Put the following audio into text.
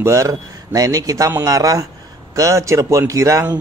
Nah, ini kita mengarah ke Cirebon Girang.